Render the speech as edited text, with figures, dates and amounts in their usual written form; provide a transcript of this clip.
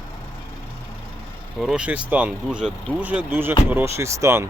Хороший стан, дуже-дуже-дуже хороший стан.